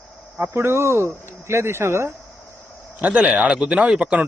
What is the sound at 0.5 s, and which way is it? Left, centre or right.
Speech, right.